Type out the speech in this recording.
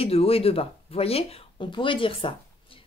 De haut et de bas. Vous voyez, on pourrait dire ça.